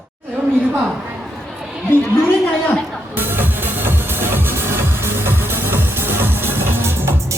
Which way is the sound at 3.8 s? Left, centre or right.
Right.